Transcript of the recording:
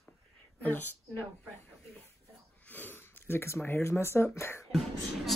No, no, Bradley, no. Is it because my hair's messed up?